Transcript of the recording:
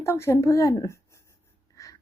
ต้องเชิญเพื่อน